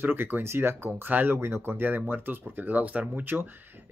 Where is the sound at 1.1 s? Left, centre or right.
Right.